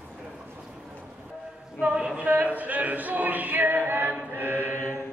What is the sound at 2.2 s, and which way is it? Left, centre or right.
Music, right.